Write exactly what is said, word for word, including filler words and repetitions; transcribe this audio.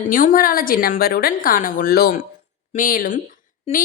Numerology நம்பருடன் காண உள்ளோம். மேலும்.